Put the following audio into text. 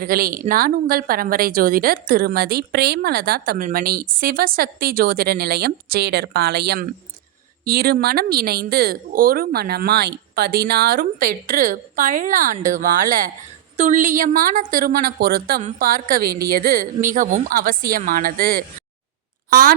நான் உங்கள் பரம்பரை ஜோதிடர் திருமதி பிரேமலதா தமிழ்மணி, சிவசக்தி ஜோதிட நிலையம், ஜேடர்பாளையம். இரு மனம் இணைந்து ஒரு மனமாய் 16 பெற்று பல்லாண்டு வாழ துல்லியமான திருமண பொருத்தம் பார்க்க வேண்டியது மிகவும் அவசியமானது.